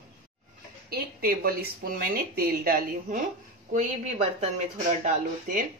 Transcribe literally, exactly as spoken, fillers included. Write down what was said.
एक table spoon मैंने तेल डाली हूँ। कोई भी बर्तन में थोड़ा डालो तेल।